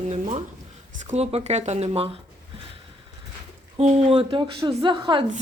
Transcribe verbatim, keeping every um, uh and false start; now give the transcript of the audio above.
Нема. Склопакета нема. О, так що заходи.